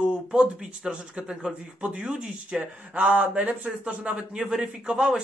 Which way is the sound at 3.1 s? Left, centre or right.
Right.